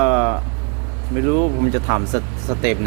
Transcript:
ไม่รู้ผมจะทำสเต็ป